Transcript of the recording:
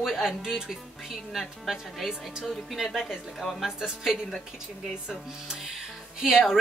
And do it with peanut butter, guys. I told you peanut butter is like our master spread in the kitchen, guys. So here.